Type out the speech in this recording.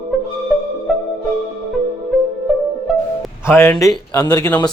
Hi అండి, అందరికీ నమస్కారం.